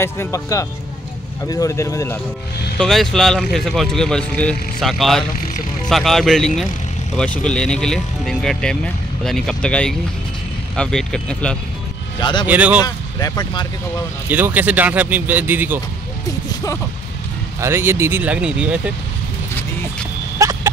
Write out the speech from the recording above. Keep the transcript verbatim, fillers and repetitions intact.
Ice cream पक्का अभी थोड़ी देर में दिलाता हूँ। तो गाइस फिलहाल हम फिर से पहुँच चुके हैं वर्षु के साकार साकार बिल्डिंग में, तो वर्षु को लेने के लिए। दिन का टाइम है, पता नहीं कब तक आएगी, अब वेट करते हैं फिलहाल। ज़्यादा ये देखो रैपट मार के कौवा बना, ये देखो कैसे डांट रहा है अपनी दीदी को। अरे ये दीदी लग नहीं रही वैसे। दीदी।